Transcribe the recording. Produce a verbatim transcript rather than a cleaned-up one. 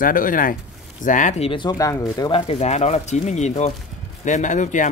Giá đỡ như này. Giá thì bên shop đang gửi tới các bác cái giá đó là chín mươi nghìn thôi. Lên mã giúp cho em.